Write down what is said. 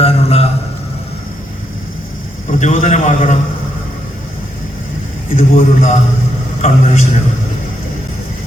പ്രചോദനമാകണം ഇതുപോലുള്ള കൺവെൻഷനുകൾ.